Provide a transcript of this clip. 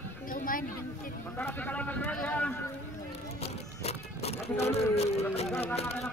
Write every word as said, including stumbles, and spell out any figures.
Main. Sementara kita lawan ya.